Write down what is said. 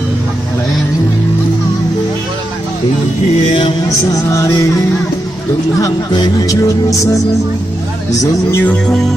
Lặng lẽ từ khi em ra đi, từng hàng cây trước sân dường như cũng.